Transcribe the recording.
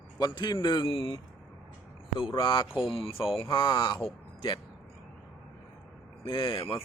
วันที่ 1 ตุลาคม 2567นี่มา